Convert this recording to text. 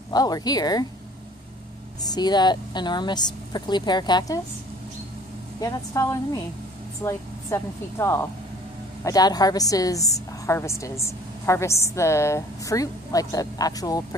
While we're here, see that enormous prickly pear cactus? Yeah, that's taller than me. It's like 7 feet tall. My dad harvests the fruit, like the actual